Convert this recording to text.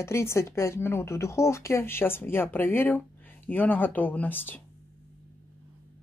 35 минут в духовке. Сейчас я проверю ее на готовность.